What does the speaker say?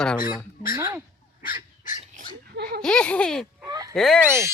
পারলাম না। এ।